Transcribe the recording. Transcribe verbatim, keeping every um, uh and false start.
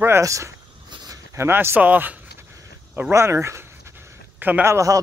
Express, and I saw a runner come out of the Holiday.